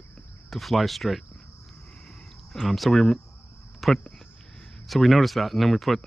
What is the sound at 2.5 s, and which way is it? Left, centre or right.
Speech, centre.